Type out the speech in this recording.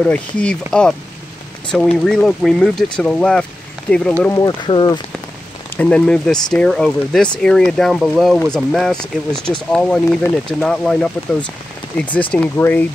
To heave up. So we moved it to the left, gave it a little more curve, and then moved this stair over. This area down below was a mess. It was just all uneven. It did not line up with those existing gray